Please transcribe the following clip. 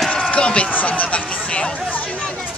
Gobbets on the battlefield.